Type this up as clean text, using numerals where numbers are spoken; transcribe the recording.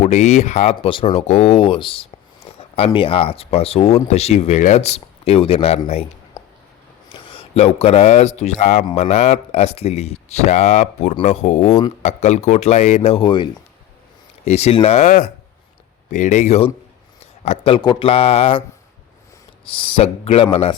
पुढे हात पसरू नकोस. आम्ही आजपासून तशी वेळच येऊ देणार नाही. लवकरच तुझ्या मनात असलेली इच्छा पूर्ण होऊन अक्कलकोटला येणं होईल. येशील ना पेढे घेऊन अक्कलकोटला? सगळं मनात.